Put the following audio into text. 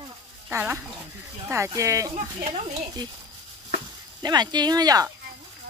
Ta đó ta chơi nếu mà chi không vậy?